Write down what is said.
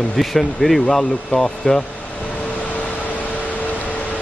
Condition, very well looked after.